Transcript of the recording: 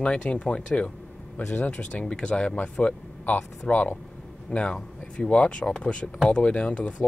19.2, which is interesting because I have my foot off the throttle. Now, if you watch, I'll push it all the way down to the floor.